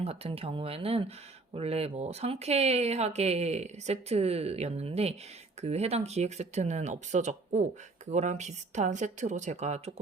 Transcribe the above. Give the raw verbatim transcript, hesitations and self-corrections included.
같은 경우에는 원래 뭐 상쾌하게 세트였는데 그 해당 기획 세트는 없어졌고 그거랑 비슷한 세트로 제가 조금.